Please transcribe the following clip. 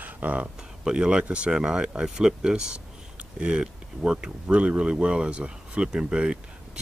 But yeah, like I said, I flipped this. It worked really, really well as a flipping bait.